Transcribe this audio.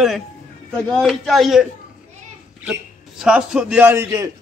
तगाई चाहिए तो 700 दिहाड़ी के।